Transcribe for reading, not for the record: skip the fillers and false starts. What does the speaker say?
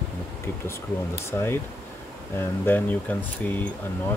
Keep the screw on the side, and then you can see a notch.